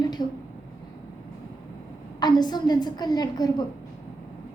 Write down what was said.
ठेव आणि समध्यांचं कल्याण कर बघ.